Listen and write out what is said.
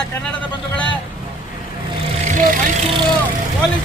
ಕನ್ನಡದ ಬಂಧುಗಳೇ, ಇದು ಮೈಸೂರು ಪೊಲೀಸ್.